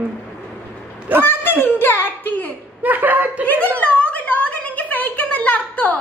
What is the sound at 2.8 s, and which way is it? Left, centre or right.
Speech, right.